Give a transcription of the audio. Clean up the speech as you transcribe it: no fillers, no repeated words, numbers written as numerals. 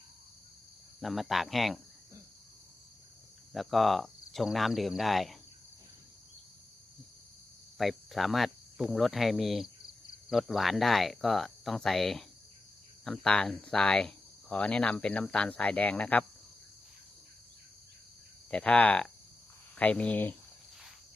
นำมาตากแห้ง แล้วก็ชงน้ำดื่มได้ ไปสามารถปรุงรสให้มี รสหวานได้ก็ต้องใส่ น้ำตาลทราย ขอแนะนำเป็นน้ำตาลทรายแดงนะครับ แต่ถ้า ใครมี